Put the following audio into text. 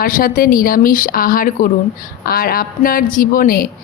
তার সাথে নিরামিষ আহার করুন, আর আপনার জীবনে।